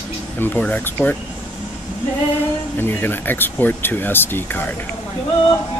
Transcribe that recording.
Import, export, and you're going to export to SD card.